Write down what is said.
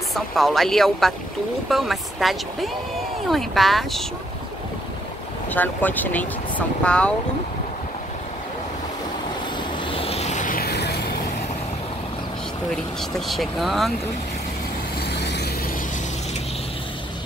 São Paulo. Ali é Ubatuba, uma cidade bem lá embaixo, já no continente de São Paulo. Os turistas chegando.